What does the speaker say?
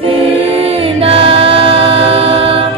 Ina.